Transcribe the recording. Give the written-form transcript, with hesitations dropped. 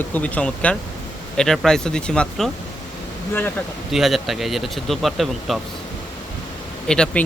খুবই চমৎকার। এটার প্রাইসও দিচ্ছি মাত্র 2000 টাকা। 2000 টাকা। যেটা হচ্ছে দোপাট্টা এবং টপস। এটা পিঙ্ক।